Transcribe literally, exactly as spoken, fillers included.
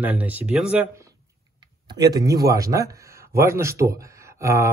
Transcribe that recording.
Себенза. Это не важно. Важно что?